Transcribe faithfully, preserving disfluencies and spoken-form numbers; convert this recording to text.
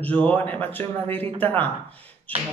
Ragione, ma c'è una verità, c'è una